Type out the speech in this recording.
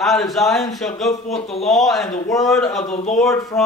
Out of Zion shall go forth the law and the word of the Lord from